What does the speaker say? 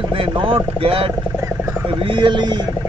They not get really.